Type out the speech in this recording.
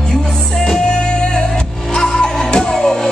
You said I had no.